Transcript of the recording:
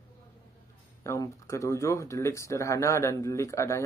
Yang ketujuh, delik sederhana dan delik adanya.